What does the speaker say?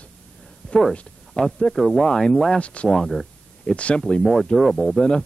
First, a thicker line lasts longer. It's simply more durable than a